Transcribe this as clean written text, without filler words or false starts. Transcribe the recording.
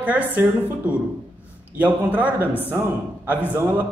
Quer ser no futuro. E ao contrário da missão, a visão ela